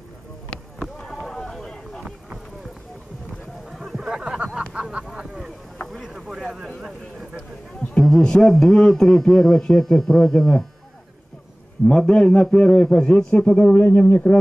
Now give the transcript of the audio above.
52,3 первая четверть пройдена. Модель на первой позиции под управлением Некрасова.